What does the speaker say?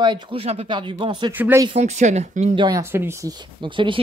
Ouais, du coup, j'ai un peu perdu. Bon, ce tube-là, il fonctionne, mine de rien, celui-ci. Donc celui-ci,